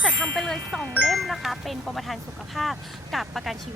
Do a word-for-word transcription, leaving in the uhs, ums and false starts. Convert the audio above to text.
จะทำไปเลย สอง เล่มนะคะ เป็นกรมธรรม์สุขภาพกับประกันชีวิต